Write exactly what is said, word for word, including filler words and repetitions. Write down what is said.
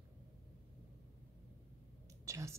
Just